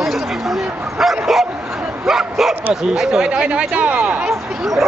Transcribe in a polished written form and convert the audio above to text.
Ah, siehst du. Weiter, weiter, weiter!